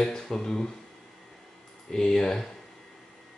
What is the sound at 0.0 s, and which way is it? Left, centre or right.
Speech, centre.